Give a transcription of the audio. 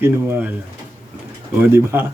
Kinuha yan. O, di ba?